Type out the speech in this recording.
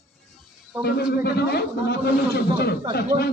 তোমরা দেখে নাও, না করলেও চলবে। চলো।